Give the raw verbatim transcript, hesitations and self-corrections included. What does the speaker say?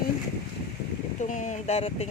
Itong darating.